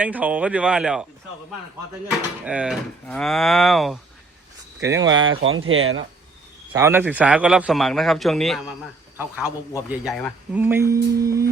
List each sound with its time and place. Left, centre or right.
0.0 s a man's voice: centre
2.4 s a man's voice: centre
5.5 s speech: right
6.7 s a man's voice: centre